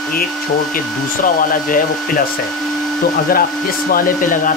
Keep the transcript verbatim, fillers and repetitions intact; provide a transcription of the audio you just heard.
एक छोड़ के दूसरा वाला जो है वो प्लस है। तो अगर आप इस वाले पे लगाते